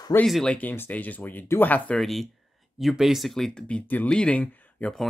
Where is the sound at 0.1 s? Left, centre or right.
Left.